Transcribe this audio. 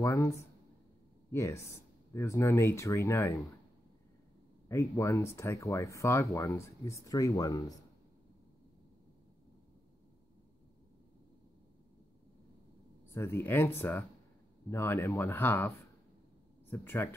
Ones? Yes, there's no need to rename. 8 ones take away 5 ones is 3 ones. So the answer, 9 1/2, subtract